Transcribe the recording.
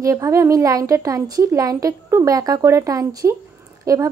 যেভাবে আমি লাইনটা টানছি, লাইনটা একটু ব্যাকা করে টানছি। এভাবে।